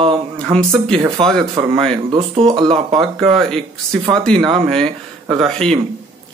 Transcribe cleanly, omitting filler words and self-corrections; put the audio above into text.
हम सब की हिफाजत फरमाए। दोस्तों, अल्लाह पाक का एक सिफाती नाम है रहीम।